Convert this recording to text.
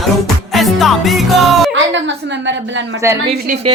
అది నాకు మస్తు మెమరబుల్ అనమాట. సరే, నీ.